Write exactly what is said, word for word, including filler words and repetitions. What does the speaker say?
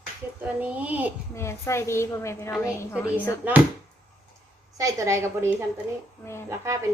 คือตัวนี้ แม่นใส่ดีพ่อแม่พี่น้อง อันนี้คือดีสุดเนาะใส่ตัวใดกับบดีทำตัวนี้ แม่น ราคาเป็น